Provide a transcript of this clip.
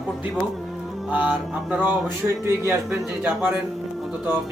দিব। আর আপনারাও অবশ্যই একটু এগিয়ে আসবেন, যে যা পারেন অন্তত।